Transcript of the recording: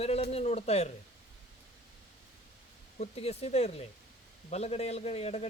ಬೆರಳನ್ನೇ ನೋಡ್ತಾ ಇರ್ರಿ. ಕುತ್ತಿಗೆ ಸೀದಾ ಇರಲಿ, ಬಲಗಡೆ ಎಡಗಡೆ.